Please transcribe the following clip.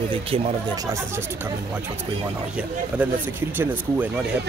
They came out of their classes just to come and watch what's going on out here. But then the security in the school and what happened.